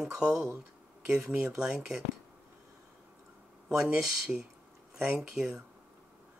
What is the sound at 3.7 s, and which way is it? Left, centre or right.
Speech, centre.